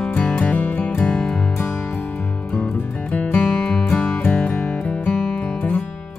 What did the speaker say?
(no speech)